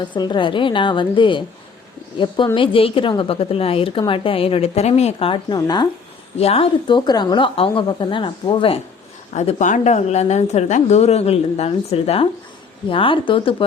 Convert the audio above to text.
சொல்கிறாரு, நான் வந்து எப்போவுமே ஜெயிக்கிறவங்க பக்கத்தில் நான் இருக்க மாட்டேன். என்னுடைய திறமையை காட்டணுன்னா யார் தோக்குறாங்களோ அவங்க பக்கம் தான் நான் போவேன். அது பாண்டவங்களாக இருந்தாலும் சரிதான், கௌரவங்கள் இருந்தாலும் சரிதான், யார் தோற்று.